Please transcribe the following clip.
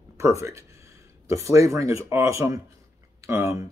Perfect. The flavoring is awesome.